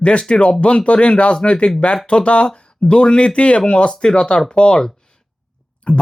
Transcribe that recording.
দেশটির অভ্যন্তরীণ রাজনৈতিক ব্যর্থতা, দুর্নীতি এবং অস্থিরতার ফল।